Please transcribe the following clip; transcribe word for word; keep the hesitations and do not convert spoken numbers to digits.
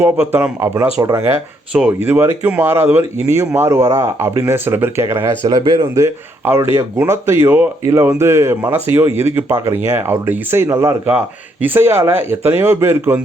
கோபத்தனம் அப்படின்னா சொல்கிறாங்க. ஸோ இது வரைக்கும் மாறாதவர் இனியும் மாறுவாரா அப்படின்னு சில பேர் கேட்குறாங்க. சில பேர் வந்து அவருடைய குணத்தையோ இல்லை வந்து மனசையோ எதுக்கு பார்க்குறீங்க, அவருடைய இசை நல்லா இருக்கா, இசையால் எத்தனையோ பேருக்கு வந்து.